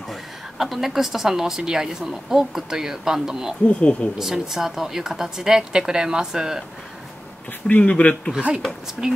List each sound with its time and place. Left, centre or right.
0.1 s a woman's voice: centre
3.6 s speech: left
4.2 s a woman's voice: centre
7.6 s speech: left
8.4 s speech: right
9.0 s a woman's voice: centre